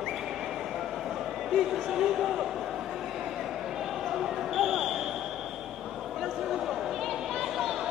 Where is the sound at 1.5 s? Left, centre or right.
Centre.